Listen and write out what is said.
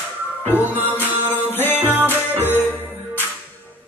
Oh, mama, don't play now, baby.